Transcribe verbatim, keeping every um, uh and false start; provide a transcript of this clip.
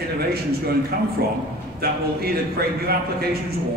Innovations going to come from that will either create new applications or